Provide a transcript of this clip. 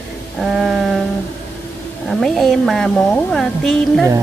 Mấy em mà mổ tim đó.